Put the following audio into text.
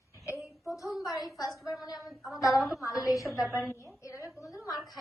এই প্রথমবার, এই ফার্স্ট বার মানে আমার দাদা আমাকে মারলো এইসব ব্যাপার নিয়ে। এর আগে কোনোদিনও মার খাই।